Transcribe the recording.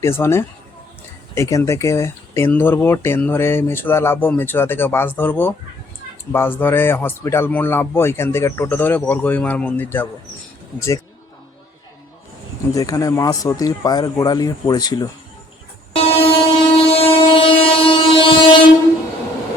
স্টেশনে। এখান থেকে ট্রেন ধরবো, ট্রেন ধরে মেচেদা নামবো, মেচেদা থেকে বাস ধরবো, বাস ধরে হসপিটাল মোড় নামবো, এখান থেকে টোটো ধরে বর্গভীমার মন্দির যাব, যেখানে মা সতীর পায়ের গোড়ালি পড়েছিল।